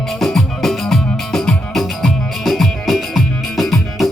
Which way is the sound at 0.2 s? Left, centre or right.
Centre.